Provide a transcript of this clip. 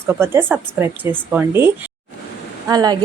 చేసుకోకపోతే సబ్స్క్రైబ్ చేసుకోండి. అలాగే.